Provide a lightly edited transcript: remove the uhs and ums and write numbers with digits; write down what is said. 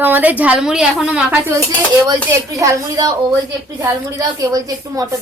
আমাদের ঝালমুড়ি এখনো মাখা চলছে। এ বলছে একটু ঝালমুড়ি দাও, ও বলছে একটু ঝালমুড়ি দাও, কে বলছে একটু মটর।